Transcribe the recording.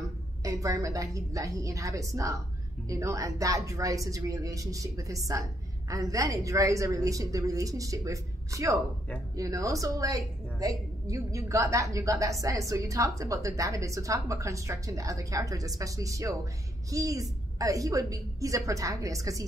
environment that he inhabits now, you know, and that drives his relationship with his son. And then it drives the relationship with Shio, you know. So like you got that sense. So you talked about the database. So talk about constructing the other characters, especially Shio. He's a protagonist because he's